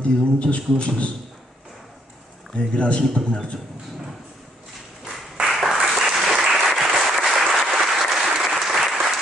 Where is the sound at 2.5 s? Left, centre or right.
Left.